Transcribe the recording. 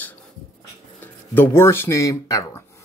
The worst name ever.